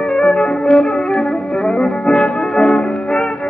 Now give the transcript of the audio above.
(no speech)